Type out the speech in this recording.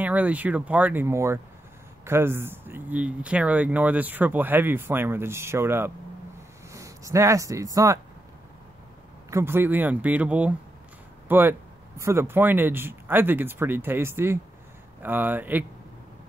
Really shoot apart anymore because you can't really ignore this triple heavy flamer that just showed up. It's nasty. It's not completely unbeatable, but for the pointage, I think it's pretty tasty. It